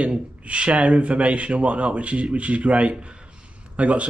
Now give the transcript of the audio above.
And share information and whatnot, which is great. I got